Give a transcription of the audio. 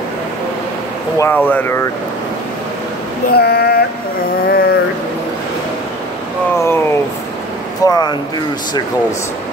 Wow, that hurt. That hurt. Oh, fondue-sicles.